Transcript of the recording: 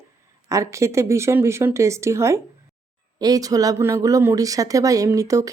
আর খেতে ভীষণ ভীষণ টেস্টি হয়। এই ছোলা ভুনাগুলো মুড়ির সাথে বা এমনিতেও।